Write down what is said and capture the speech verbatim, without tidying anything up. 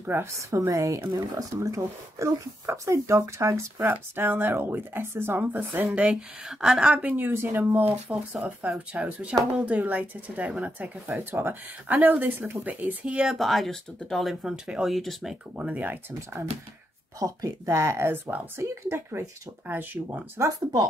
Photographs for me. I mean, we've got some little, little, perhaps they're dog tags perhaps down there, all with S's on for Cindy. And I've been using a more for sort of photos, which I will do later today when I take a photo of her. I know this little bit is here, but I just stood the doll in front of it, or you just make up one of the items and pop it there as well. So you can decorate it up as you want. So that's the box.